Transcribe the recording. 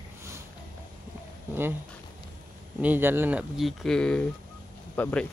Ni jalan nak pergi ke tempat breakfast.